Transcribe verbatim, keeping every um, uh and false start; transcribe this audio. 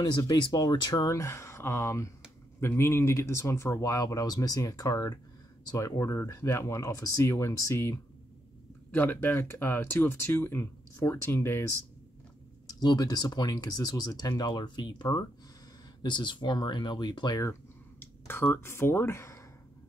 Is a baseball return. Um, been meaning to get this one for a while, but I was missing a card, so I ordered that one off of C O M C. Got it back uh, two of two in fourteen days. A little bit disappointing because this was a ten dollar fee per. This is former M L B player Kurt Ford.